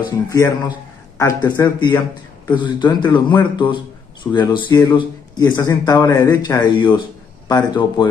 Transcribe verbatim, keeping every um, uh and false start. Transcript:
Los infiernos, al tercer día resucitó entre los muertos, subió a los cielos y está sentado a la derecha de Dios, Padre Todopoderoso.